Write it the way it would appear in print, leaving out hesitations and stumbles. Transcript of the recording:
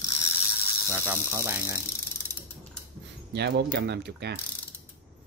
Quạt lồng khỏi bàn rồi. Giá 450k.